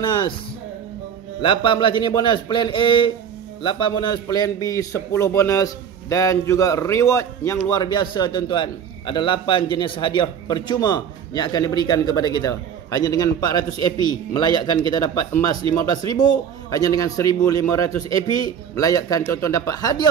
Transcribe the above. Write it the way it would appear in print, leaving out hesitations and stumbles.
Bonus. 18 jenis bonus plan A, 8 bonus plan B, 10 bonus dan juga reward yang luar biasa tuan-tuan. Ada 8 jenis hadiah percuma yang akan diberikan kepada kita. Hanya dengan 400 AP melayakkan kita dapat emas 15,000, hanya dengan 1,500 AP melayakkan tuan-tuan dapat hadiah.